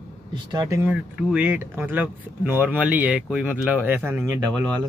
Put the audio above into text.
Starting में 2.8 मतलब normally है, कोई मतलब ऐसा नहीं है डबल वाला।